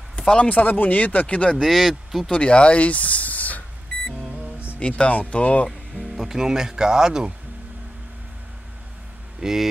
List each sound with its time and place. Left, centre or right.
0.4 s speech: left
1.2 s speech: left
1.6 s speech: centre
2.3 s speech: left
4.7 s speech: left
6.0 s speech: centre
9.4 s speech: centre